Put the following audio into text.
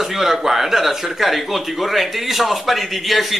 Signora qua è andata a cercare i conti correnti, gli sono spariti 10